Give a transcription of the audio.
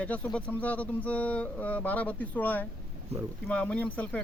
त्याच्यासोबत समजा आता तुमचं 12-32-16 आहे किंवा अमोनियम सल्फेट.